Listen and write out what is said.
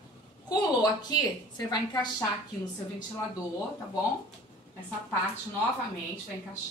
Colou aqui, você vai encaixar aqui no seu ventilador, tá bom? Essa parte novamente vai encaixar.